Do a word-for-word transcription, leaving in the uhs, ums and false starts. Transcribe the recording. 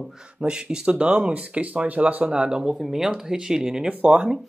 Nós estudamos questões relacionadas ao movimento retilíneo uniforme.